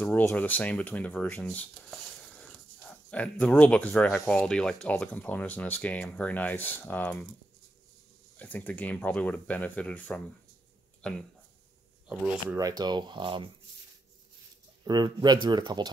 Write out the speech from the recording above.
The rules are the same between the versions. And the rule book is very high quality, like all the components in this game. Very nice. I think the game probably would have benefited from a rules rewrite, though. I read through it a couple times.